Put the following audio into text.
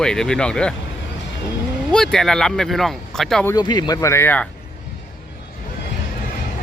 วยเด้อพี่น้องเด้อ โอ้ยแต่ละลำแม่พี่น้อง เขาเจ้ามาอยู่พี่เหมือนว่าไดอ่ะ